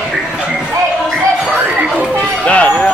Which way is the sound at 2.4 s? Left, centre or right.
Left.